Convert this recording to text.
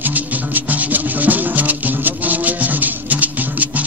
Yam.